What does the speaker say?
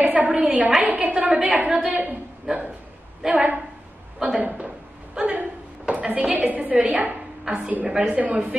Que se apuren y digan, ay, es que esto no me pega, es que no te... No, da igual, póntelo, póntelo. Así que este se vería así, me parece muy fino.